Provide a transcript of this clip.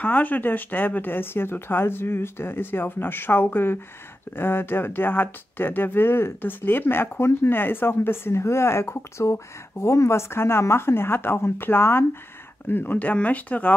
Page der Stäbe, der ist hier total süß, der ist hier auf einer Schaukel, der will das Leben erkunden, er ist auch ein bisschen höher, er guckt so rum, was kann er machen, er hat auch einen Plan und er möchte raus.